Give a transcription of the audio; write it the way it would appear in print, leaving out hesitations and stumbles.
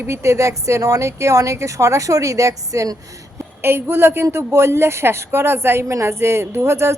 টিভিতে দেখছেন, অনেকে অনেকে সরাসরি দেখছেন। এইগুলো কিন্তু বললে শেষ করা যাইবে না যে 2000।